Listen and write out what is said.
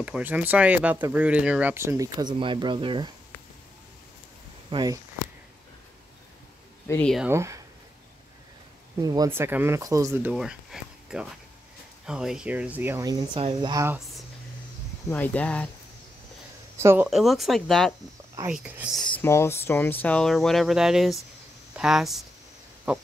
Porch. I'm sorry about the rude interruption because of my brother. My video. Give me 1 second, I'm gonna close the door. God. All I hear is yelling inside of the house. My dad. So it looks like that like small storm cell or whatever that is passed. Oh,